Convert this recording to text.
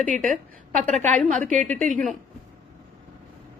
എത്തിയിട്ട് പത്രക്കാരും അത് കേട്ടിട്ടിരിക്കണു.